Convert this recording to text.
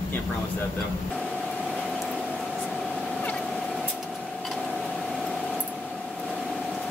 Can't promise that though.